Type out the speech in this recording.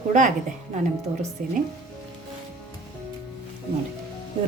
ಕೂಡ ಆಗಿದೆ. ನಾನು ನಿಮ್ಗೆ ತೋರಿಸ್ತೀನಿ ನೋಡಿ. ಇದು.